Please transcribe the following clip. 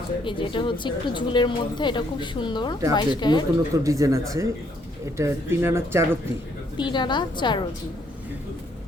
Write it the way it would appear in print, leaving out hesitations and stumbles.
এই যে এটা হচ্ছে একটু ঝুলের মধ্যে, এটা খুব সুন্দর। 22 এটা আপডেট, ক্যারেট। নতুন নতুন ডিজাইন আছে। এটা 3 আনা 4 রতি। 3 আনা 4 রতি।